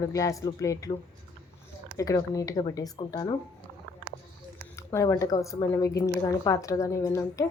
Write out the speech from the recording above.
గ్లాసులు, ప్లేట్లు ఇక్కడ ఒక నీట్గా పెట్టేసుకుంటాను. మన వంటకు అవసరమైనవి గిన్నెలు కానీ పాత్ర కానీ ఏమైనా ఉంటే.